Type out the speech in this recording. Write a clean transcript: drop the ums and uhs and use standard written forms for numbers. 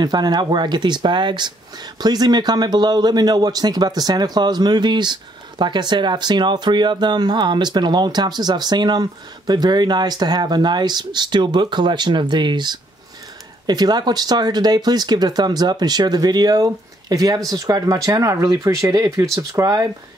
And finding out where I get these bags. Please leave me a comment below. Let me know what you think about the Santa Claus movies. Like I said, I've seen all three of them. It's been a long time since I've seen them, but very nice to have a nice steelbook collection of these. If you like what you saw here today, please give it a thumbs up and share the video. If you haven't subscribed to my channel, I'd really appreciate it if you'd subscribe.